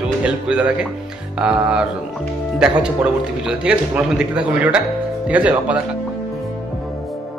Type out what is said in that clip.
Help করি দাদাকে। আর দেখা হচ্ছে পরবর্তী ভিডিওতে, ঠিক আছে? তোমরা সবাই দেখতে থাকো ভিডিওটা, ঠিক আছে? বাপ্পাদা।